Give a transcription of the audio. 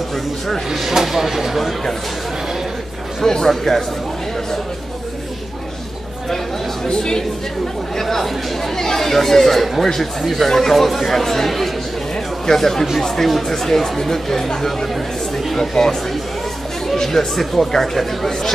Producer, je suis pro broadcasting. Pro broadcasting. Là, c'est ça. Moi, j'utilise un compte gratuit qui a de la publicité aux 10-15 minutes, il y a une minute de publicité qui va passer. Je ne sais pas quand la publicité.